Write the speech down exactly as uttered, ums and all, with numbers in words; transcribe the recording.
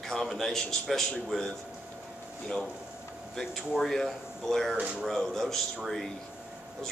Combination, especially with, you know, Victoria, Blair, and Rowe. Those three, those